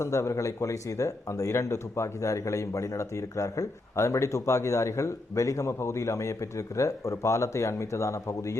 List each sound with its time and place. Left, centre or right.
0.0 s speech: left